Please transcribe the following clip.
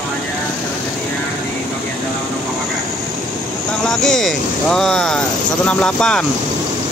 Datang lagi. Oh, 168.